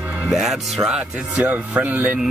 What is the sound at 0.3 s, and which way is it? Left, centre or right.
Speech, centre.